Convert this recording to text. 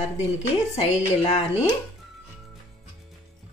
దీనికి సైడ్లు ఇలా అని.